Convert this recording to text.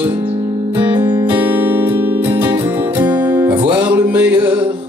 Avoir le meilleur.